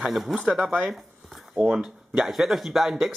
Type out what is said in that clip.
Keine Booster dabei. Und ja, ich werde euch die beiden Decks